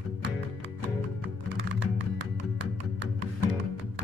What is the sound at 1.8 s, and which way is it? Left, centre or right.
Music, left.